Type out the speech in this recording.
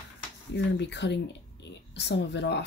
You're going to be cutting some of it off.